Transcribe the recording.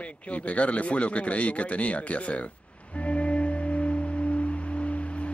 Y pegarle fue lo que creí que tenía que hacer.